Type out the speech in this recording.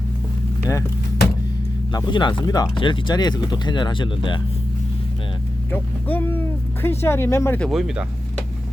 예, 나쁘진 않습니다. 제일 뒷자리에서 또 텐야를 하셨는데, 예, 조금 큰 씨알이 몇 마리 더 보입니다.